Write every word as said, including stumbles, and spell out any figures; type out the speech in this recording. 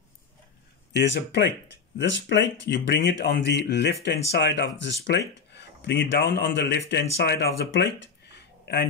There's a plate. This plate, you bring it on the left-hand side of this plate, bring it down on the left-hand side of the plate, and